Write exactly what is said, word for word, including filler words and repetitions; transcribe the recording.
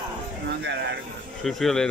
Manga larga. Sì, sì, lei.